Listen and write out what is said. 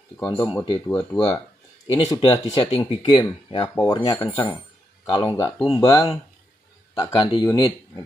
Di kondom OD22. Ini sudah disetting big game ya, powernya kenceng. Kalau nggak tumbang tak ganti unit.